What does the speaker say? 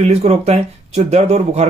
Release को रोकता है, जो दर्द और बुखार।